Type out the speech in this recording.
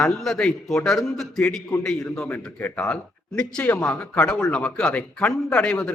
நல்லதை தொடர்ந்து தேடிக்கொண்டே இருந்தோம் என்று கேட்டால் நிச்சயமாக கடவுள் நமக்கு அதை கண்டடைவதற்கு.